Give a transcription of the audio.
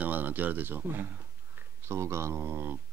なんて言われたでしょ。そう僕は。